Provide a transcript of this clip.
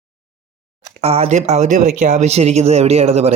ആദ്യം അവധി പ്രഖ്യാപിച്ചിരിക്കുന്നത് എവിടെയാണെന്ന് പറയാം.